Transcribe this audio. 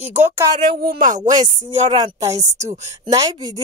E go carry woman wey senior am times two. Na im be.